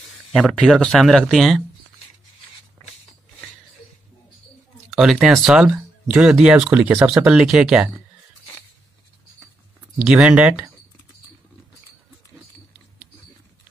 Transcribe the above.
यहाँ पर फिगर को सामने रखते हैं और लिखते हैं सॉल्व, जो जो दिया है उसको लिखिए। सबसे पहले लिखिए क्या, गिवन that.